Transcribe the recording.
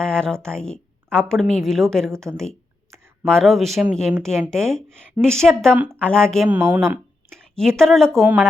తయారవుతాయి. అప్పుడు మీ విలువ పెరుగుతుంది. మరో విషయం ఏమిటి అంటే నిశ్శబ్దం అలాగే మౌనం. ఇతరులకు మన